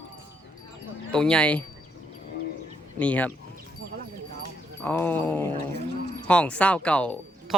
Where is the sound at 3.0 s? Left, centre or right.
Centre.